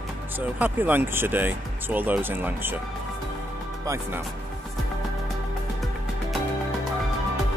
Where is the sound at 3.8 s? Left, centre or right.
Centre.